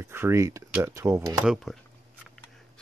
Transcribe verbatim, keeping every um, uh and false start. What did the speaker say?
Create that twelve volt output.